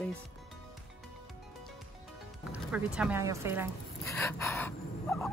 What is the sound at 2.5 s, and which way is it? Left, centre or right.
Speech, centre.